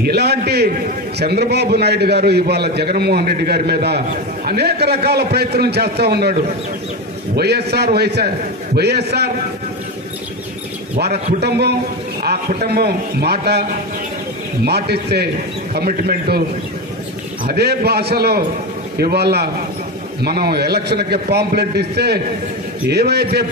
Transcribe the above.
ఇలాంటి చంద్రబాబు నాయుడు గారు ఇవాళ జగన్మోహన్ రెడ్డి గారి మీద అనేక రకాల ప్రయత్నం చేస్తూ ఉన్నాడు. వైఎస్ఆర్ వారి కుటుంబం, ఆ కుటుంబం మాటిస్తే కమిట్మెంటు. అదే భాషలో ఇవాళ మనం ఎలక్షన్కి పాంప్లెట్ ఇస్తే ఏమైతే